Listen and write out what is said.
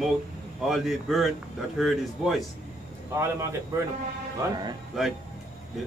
Out, all they burned that heard his voice. All them get burned up. Right? Like the